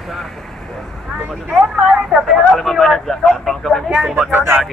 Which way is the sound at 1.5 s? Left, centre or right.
Centre.